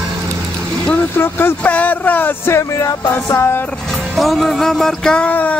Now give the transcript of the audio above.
Una trocas perras se mira pasar, con una marcada.